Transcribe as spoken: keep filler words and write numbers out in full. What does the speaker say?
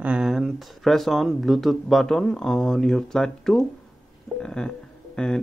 And press on Bluetooth button on your Flat two, uh, and.